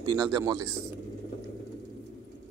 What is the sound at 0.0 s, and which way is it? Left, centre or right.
Speech, centre.